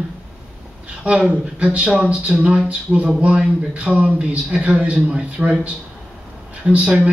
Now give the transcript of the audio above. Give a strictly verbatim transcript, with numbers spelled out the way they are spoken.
Oh, perchance tonight will the wine becalm these echoes in my throat, and so may.